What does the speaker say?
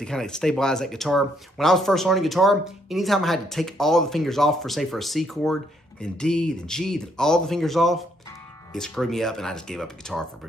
To kind of stabilize that guitar. When I was first learning guitar, anytime I had to take all the fingers off for, say, for a C chord, then D, then G, then all the fingers off, it screwed me up and I just gave up a guitar for